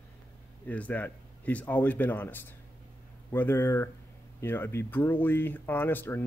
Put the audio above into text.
Is that he's always been honest. Whether, you know, it be brutally honest or